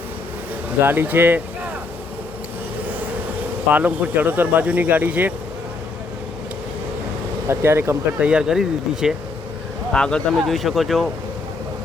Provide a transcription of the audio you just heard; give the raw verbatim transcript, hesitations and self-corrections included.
ગાડી છે પાલનપુર ચડોતર બાજુની ગાડી છે. અત્યારે કમ્પ્લીટ તૈયાર કરી દીધી છે. આગળ તમે જોઈ શકો છો.